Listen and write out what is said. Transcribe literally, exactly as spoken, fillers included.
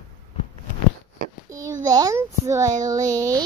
Eventually.